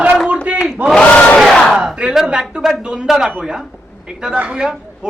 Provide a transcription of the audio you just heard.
Murti. Trailer back to back दोनदा दाखवूया, एकदा दाखवूया.